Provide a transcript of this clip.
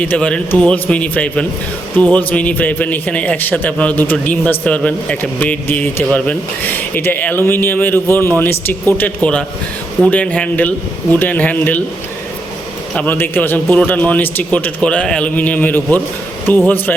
দিতে পারেন। Two holes mini fry pan, two holes mini fry pan. এখানে একসাথে আপনারা দুটো ডিম ভাজতে পারবেন, একটা ব্রেড দিয়ে দিতে পারবেন। এটা অ্যালুমিনিয়ামের উপর non stick coated করা, wooden handle, wooden handle. আপনারা দেখতে পাচ্ছেন পুরোটা non stick coated করা অ্যালুমিনিয়ামের উপর, two holes fry.